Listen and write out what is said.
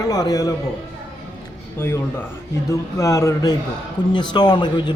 അറിയാലോ. അപ്പോൾ നോക്കിക്കൊണ്ടാ, ഇതും വേറൊരു ടൈപ്പ് കുഞ്ഞ് സ്റ്റോണൊക്കെ വെച്ചിട്ട്.